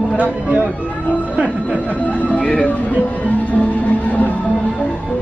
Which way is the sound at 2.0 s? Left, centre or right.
Left.